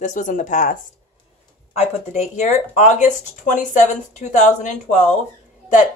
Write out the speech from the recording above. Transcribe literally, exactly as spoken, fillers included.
This was in the past. I put the date here, August twenty-seventh, two thousand twelve, that